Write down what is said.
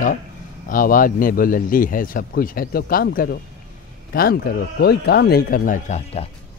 आवाज़ में बुलंदी है, सब कुछ है, तो काम करो, काम करो। कोई काम नहीं करना चाहता।